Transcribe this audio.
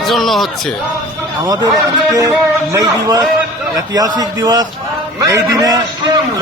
জন্য হচ্ছে। আমাদের আজকে মে দিবস, ঐতিহাসিক দিবস। এই দিনে।